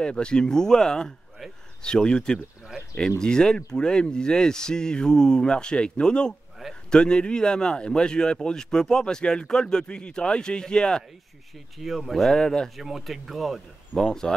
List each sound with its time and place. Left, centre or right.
0.0 s speech: centre
11.8 s speech: centre
12.7 s speech: centre
13.9 s speech: left